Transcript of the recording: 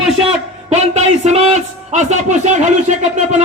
पोशाख कोणताही समाज असा पोशाख घालू शकत नाही, पण.